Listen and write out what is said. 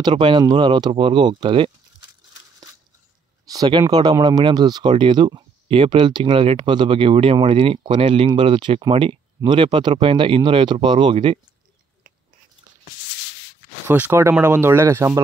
ರೂಪಾಯಿಂದ 160 ರೂಪಾಯಿವರೆಗೂ ಹೋಗ್ತದೆ. Second quality tomato medium size quality ಇದು. ಏಪ್ರಿಲ್ ತಿಂಗಳ ರೇಟ್ ಬರೋದ್ರ ಬಗ್ಗೆ ವಿಡಿಯೋ ಮಾಡಿದ್ದೀನಿ, ಕೊನೆಯಲ್ಲಿ ಲಿಂಕ್ ಬರೋದು ಚೆಕ್ ಮಾಡಿ. 170 ರೂಪಾಯಿಂದ 250 ರೂಪಾಯಿವರೆಗೂ ಹೋಗಿದೆ. First quality tomato ಒಂದು ಒಳ್ಳೆಯ ಶಾಂಪಲ್.